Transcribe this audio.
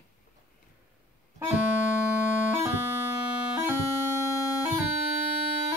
(no speech)